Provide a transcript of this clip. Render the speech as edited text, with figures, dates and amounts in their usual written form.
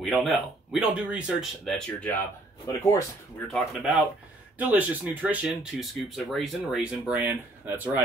We don't know. We don't do research. That's your job. But of course, we're talking about delicious nutrition, 2 scoops of Raisin Bran. That's right.